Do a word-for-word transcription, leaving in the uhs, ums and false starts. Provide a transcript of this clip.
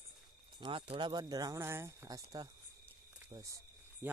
हाँ थोड़ा बहुत डरावना है रास्ता बस। यहाँ।